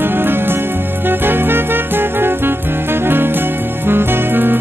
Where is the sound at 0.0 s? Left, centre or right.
Right.